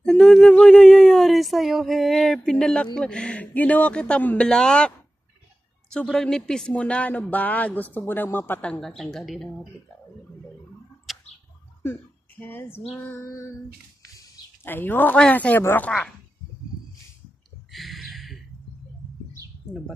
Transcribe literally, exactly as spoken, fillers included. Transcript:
Ano naman nangyayari sa'yo, hair? Pinalak, ginawa kitang black. Sobrang nipis mo na. Ano ba? Gusto mo nang mapatanggal-tanggalin na kita. Kazwan. Ayoko na sa'yo, buka. Ano ba?